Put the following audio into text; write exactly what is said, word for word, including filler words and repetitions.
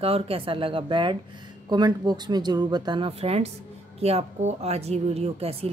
और कैसा लगा bed, comment box में ज़रूर बताना फ्रेंड्स कि आपको आज ये वीडियो कैसी।